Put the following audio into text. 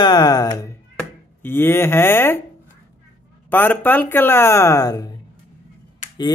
ये है purple colour.